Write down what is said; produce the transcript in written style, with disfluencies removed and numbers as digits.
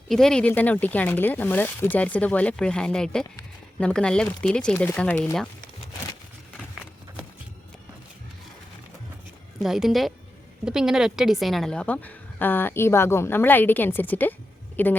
ഇതേ രീതിയിൽ തന്നെ ഒട്ടിക്കുകയാണെങ്കിൽ നമ്മൾ വിചാരിച്ചതുപോലെ ഫുൾ ഹാൻഡായിട്ട് നമുക്ക് നല്ല വൃത്തിയിൽ ചെയ്തെടുക്കാൻ കഴിയില്ല. ഇതിപ്പോൾ ഇങ്ങനെ ഒരൊറ്റ ഡിസൈനാണല്ലോ. അപ്പം ഈ ഭാഗവും നമ്മൾ ഐഡിയക്ക് അനുസരിച്ചിട്ട് ഇതിങ്ങനെ.